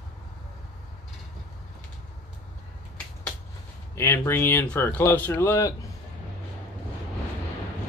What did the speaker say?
And bring you in for a closer look.